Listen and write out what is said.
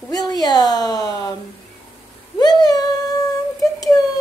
William! William! Cute, cute!